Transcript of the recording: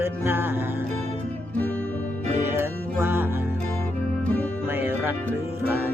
นหน้า เหมือนว่า ไม่รักหรือไร